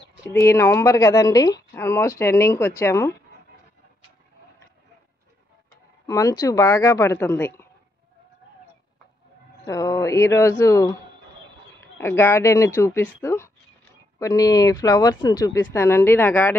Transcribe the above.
ఇది నవంబర్ కదండి, ఆల్మోస్ట్ ఎండింగ్కి వచ్చాము. మంచు బాగా పడుతుంది. సో ఈరోజు గార్డెన్ని చూపిస్తూ కొన్ని ఫ్లవర్స్ని చూపిస్తానండి. నా గార్డెన్.